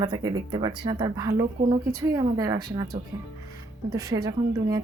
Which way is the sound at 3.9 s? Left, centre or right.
Centre.